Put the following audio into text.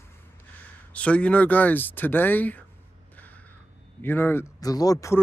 So, you know, guys, today, you know, the Lord put